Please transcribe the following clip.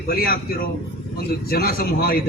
ಬಲಿಯಾಗ್ತಿರೋ ಒಂದು ಜನಸಮೂಹ ಇದು.